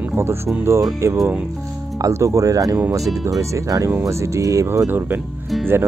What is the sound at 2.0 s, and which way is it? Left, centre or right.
Speech, right.